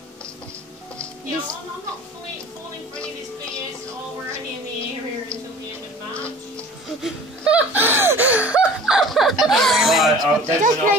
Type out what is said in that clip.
Yeah, I'm not falling for any of this BS. Oh, we're only in the area until the end of March. Okay, where am I meant to put this? Just